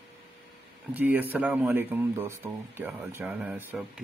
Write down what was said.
जी अस्सलाम वालेकुम दोस्तों, क्या हाल चाल है? सब।